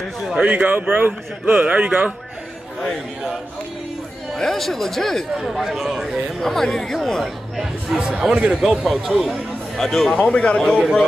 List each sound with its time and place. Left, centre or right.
0.4 s speech: right
4.4 s speech: centre
5.4 s speech: centre
6.4 s speech: centre
7.9 s a man's voice: centre
8.5 s speech: centre
10.1 s a man's voice: left